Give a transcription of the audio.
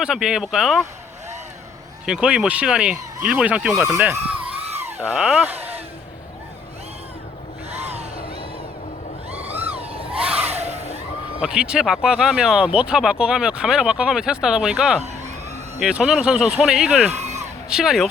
한번 비행해 볼까요? 지금 거의 뭐 시간이 1분 이상 띄운 것 같은데. 자, 기체 바꿔가며 모터 바꿔가며 카메라 바꿔가며 테스트하다 보니까 예, 손현욱 선수는 손에 익을 시간이 없.